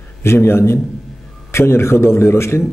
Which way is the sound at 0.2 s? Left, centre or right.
Left.